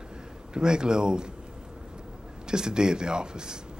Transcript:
The regular old, just a day at the office.